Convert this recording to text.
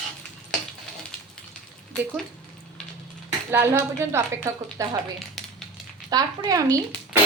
দেখুন, লাল হওয়া পর্যন্ত অপেক্ষা করতে হবে। তারপরে আমি